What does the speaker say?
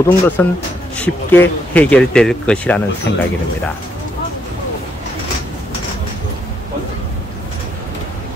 모든 것은 쉽게 해결될 것이라는 생각이 듭니다.